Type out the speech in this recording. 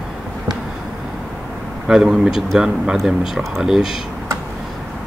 هذه مهمة جدا، بعدين بنشرحها ليش.